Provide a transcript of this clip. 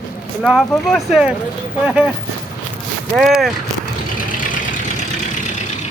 Wala pa, boss eh. Yeah.